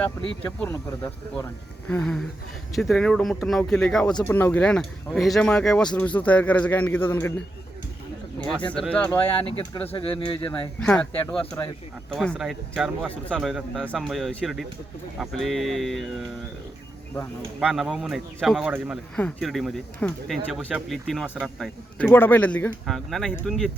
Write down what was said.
आपली इच्छा पूर्ण करत असतो पोरांची. हां हां चित्र्याने एवढं मोठं नाव केलं, गावाचं पण नाव केलं आहे ना. ह्याच्या मागे काय वासरू बिसरू तयार करायचं काय आणखी दादांकडनं? नियोजन तर चालू आहे आणि तिकडे सगळं नियोजन आहे. 7 ते 8 वासर आहेत. आता वासर आहेत, चार वासरू चालू आहेत आता शिर्डीत. आपले बाणाभाऊ म्हणून आहेत, श्यामा गोडाचे मालक शिर्डीमध्ये, त्यांच्यापाशी आपली तीन वासरं आत्ता आहेत. ती गोडा पहिल्यातली का? हा, नाही नाही, इथून घेतली.